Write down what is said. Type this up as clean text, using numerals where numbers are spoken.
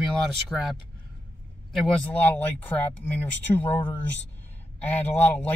Me a lot of scrap. It was a lot of light crap. I mean, there was two rotors and a lot of light.